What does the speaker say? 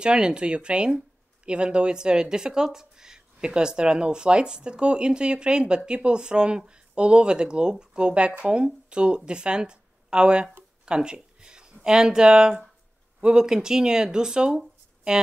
Returning to Ukraine, even though it's very difficult because there are no flights that go into Ukraine, but people from all over the globe go back home to defend our country. And we will continue to do so.